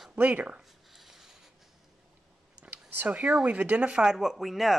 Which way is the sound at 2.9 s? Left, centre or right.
Right.